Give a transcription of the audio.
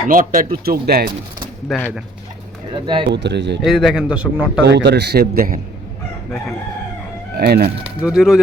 নটটা একটু চোখ দেয় দিই। দেখাই দেন। এটা দেয় কবুতরের যে এই যে দেখেন দর্শক, নটটা দেখেন। কবুতরের শেপ দেখেন। দেখেন। এই না। যদি রোজ।